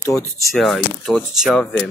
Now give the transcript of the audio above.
Tot ce ai, tot ce avem.